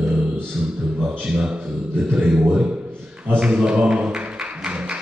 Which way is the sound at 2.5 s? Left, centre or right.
Right.